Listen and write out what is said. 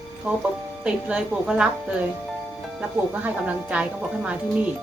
โทรปุ๊บติดเลยปู่ก็รับเลย แล้วปู่ก็ให้กำลังใจก็บอกให้มาที่นี่